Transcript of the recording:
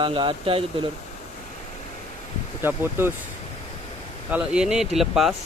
Nggak ada itu dulur, udah putus. Kalau ini dilepas.